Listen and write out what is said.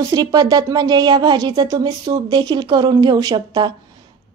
दुसरी पद्धत म्हणजे या भाजीचं तुम्ही सूप देखील करून घेऊ शकता.